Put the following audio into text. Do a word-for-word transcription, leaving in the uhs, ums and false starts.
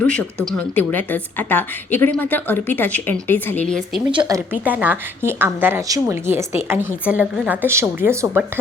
शकतो म्हणून. तेवढ्यातच आता इकडे मात्र अर्पिताची एंट्री झालेली असते. म्हणजे अर्पिता ना ही आमदाराची मुलगी असते आणि हिचं लग्न ना तर शौर्यसोबत.